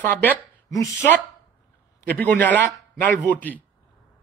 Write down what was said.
Analfabèt, nou sòt, epi kounye a la, n al vote.